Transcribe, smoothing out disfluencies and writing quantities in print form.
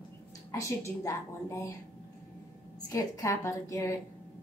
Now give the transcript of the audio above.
I should do that one day. Scare the crap out of Garrett.